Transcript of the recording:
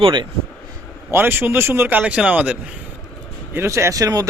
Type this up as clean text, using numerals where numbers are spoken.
করে। অনেক সুন্দর সুন্দর কালেকশন আমাদের। এটা হচ্ছে অ্যাশের মধ্যে।